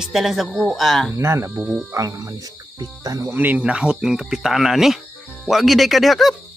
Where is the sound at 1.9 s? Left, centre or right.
Right.